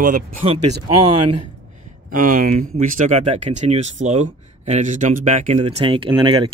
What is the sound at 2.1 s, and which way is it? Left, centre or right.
Speech, right.